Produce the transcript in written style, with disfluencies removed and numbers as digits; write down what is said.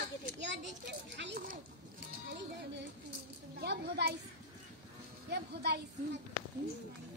ये भोदाईस, ये भोदाईस।